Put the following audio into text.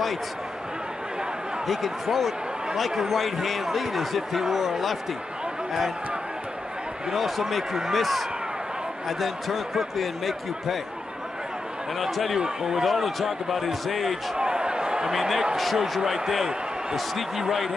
Fights. He can throw it like a right-hand lead as if he were a lefty. And he can also make you miss and then turn quickly and make you pay. And I'll tell you, with all the talk about his age, I mean, that shows you right there the sneaky right